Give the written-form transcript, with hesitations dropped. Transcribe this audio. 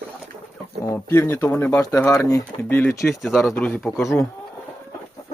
О, півні то вони, бачите, гарні, білі, чисті. Зараз, друзі, покажу.